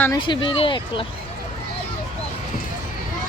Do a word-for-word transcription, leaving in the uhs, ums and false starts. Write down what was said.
মানুষের ভিড়ে একলা।